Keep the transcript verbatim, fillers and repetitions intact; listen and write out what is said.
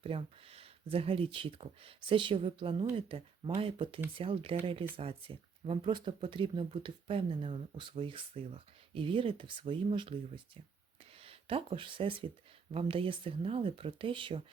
Прям взагалі чітко. Все, що ви плануєте, має потенціал для реалізації. Вам просто потрібно бути впевненим у своїх силах і вірити в свої можливості. Також Всесвіт вам дає сигнали про те, що